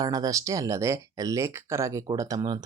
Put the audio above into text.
ಕಾರಣದಷ್ಟೇ ಅಲ್ಲದೆ ಲೇಖಕರಾಗಿ ಕೂಡ ತಮ್ಮನ್ನು.